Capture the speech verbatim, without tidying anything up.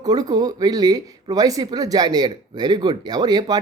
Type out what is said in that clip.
కొడుకు వెళ్ళి ఇప్పుడు వైసీపీలో జాయిన్ అయ్యాడు. Very good. ఎవరు ఏ పార్టీ.